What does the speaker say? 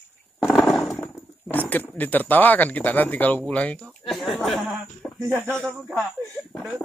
Ditertawakan kita nanti kalau pulang itu. Iya, iya, buka.